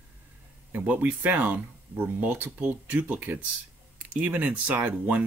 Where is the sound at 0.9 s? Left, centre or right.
Right.